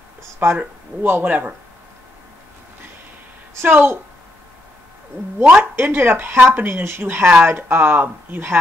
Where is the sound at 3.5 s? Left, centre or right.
Right.